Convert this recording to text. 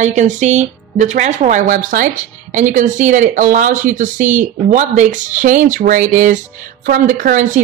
You can see the TransferWise website, and you can see that it allows you to see what the exchange rate is from the currency